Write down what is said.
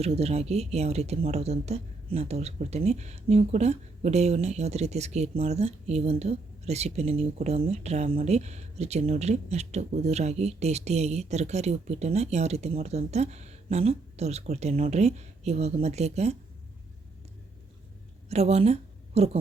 ಉದುರಾಗಿ ಯಾವ ರೀತಿ ಮಾಡೋದು ಅಂತ ನಾನು ತೋರಿಸ್ಕೊಡ್ತೀನಿ. ನೀವು ಕೂಡ ವಿಡಿಯೋವನ್ನು ಯಾವುದೇ ರೀತಿ ಸ್ಕಿಪ್ ಮಾಡ್ದೆ ಈ ಒಂದು ರೆಸಿಪಿನ ನೀವು ಕೂಡ ಒಮ್ಮೆ ಟ್ರೈ ಮಾಡಿ ರುಚಿ ನೋಡಿರಿ. ಅಷ್ಟು ಉದುರಾಗಿ ಟೇಸ್ಟಿಯಾಗಿ ತರಕಾರಿ ಉಪ್ಪಿಟ್ಟನ್ನು ಯಾವ ರೀತಿ ಮಾಡೋದು ಅಂತ ನಾನು ತೋರಿಸ್ಕೊಡ್ತೇನೆ ನೋಡಿರಿ. ಇವಾಗ ಮೊದಲೇಕ ರವಾನ ಹುರ್ಕೊಂಬ.